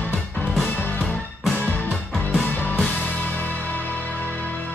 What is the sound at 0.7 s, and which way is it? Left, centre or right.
Music, left.